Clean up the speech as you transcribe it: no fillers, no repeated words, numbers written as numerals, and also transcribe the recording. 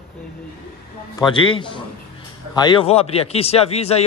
Pode ir? Pode. Aí eu vou abrir aqui, você avisa aí.